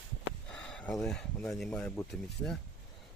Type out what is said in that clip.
Але вона не має бути міцна.